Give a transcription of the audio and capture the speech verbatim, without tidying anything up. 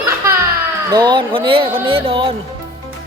โดนคนนี้คนนี้โดน